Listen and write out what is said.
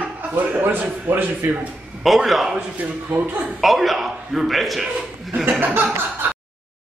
What is your favorite? Oh yeah. What is your favorite quote? Oh yeah, you betcha.